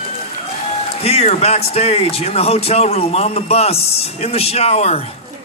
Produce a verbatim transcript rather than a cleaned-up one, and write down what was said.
Here, backstage, in the hotel room, on the bus, in the shower.